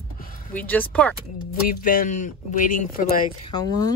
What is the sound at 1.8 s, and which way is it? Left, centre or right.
Speech, left.